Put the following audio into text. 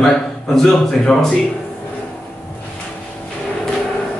Bệnh, phần dương dành cho bác sĩ.